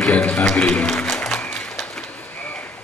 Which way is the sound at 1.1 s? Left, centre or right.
Centre.